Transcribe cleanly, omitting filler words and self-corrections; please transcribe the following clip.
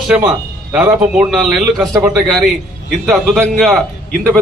శ్రమ, దాదాపు 3-4 నెలలు కష్టపడితే కానీ ఇంత అద్భుతంగా ఇంత.